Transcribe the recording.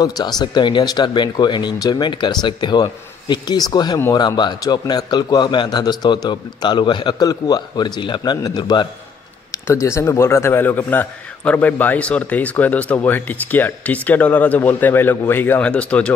लोग जा सकते हो Indian star band को एंड इंजॉयमेंट कर सकते हो। 21 को है मोरांबा, जो अपने अक्कलकुआ में आता है दोस्तों, तो तालुका है अक्कलकुआ और जिला अपना नंदुरबार। तो जैसे मैं बोल रहा था भाई लोग अपना, और भाई 22 और 23 को है दोस्तों वो है टिचकिया डॉलर जो बोलते हैं भाई लोग, वही गांव है दोस्तों जो।